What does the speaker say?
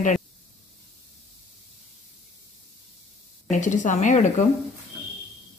ഇച്ചിരി സമയമെടുക്കും.